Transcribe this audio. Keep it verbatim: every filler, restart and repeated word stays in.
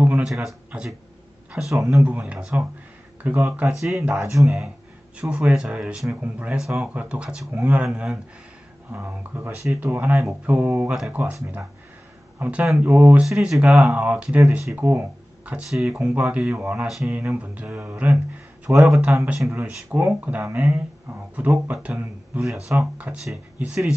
부분은 제가 아직 할 수 없는 부분이라서 그것까지 나중에 추후에 제가 열심히 공부를 해서 그것도 같이 공유하는 어, 그것이 또 하나의 목표가 될 것 같습니다. 아무튼 이 시리즈가 어, 기대되시고 같이 공부하기 원하시는 분들은 좋아요 버튼 한 번씩 눌러주시고 그 다음에 어, 구독 버튼 누르셔서 같이 이 시리즈.